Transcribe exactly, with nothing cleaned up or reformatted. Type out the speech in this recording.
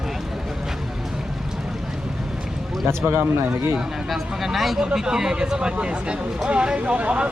গাছ পাকা আম নাই নাকি? না, গাছ পাকা নাই, বিক্রি হয়ে গেছে, পাঠিয়েছে।